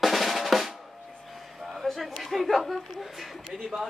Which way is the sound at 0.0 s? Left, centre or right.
Centre.